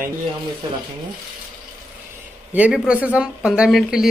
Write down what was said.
ये हम इसे रखेंगे। ये भी प्रोसेस हम 15 मिनट के लिए।